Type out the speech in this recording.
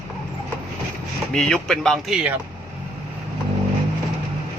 มียุบเป็นบางที่ครับ